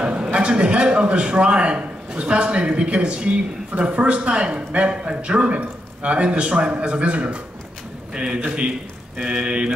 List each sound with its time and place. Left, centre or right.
0.3 s a man's voice: right